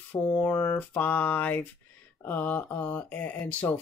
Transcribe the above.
4, 5, and so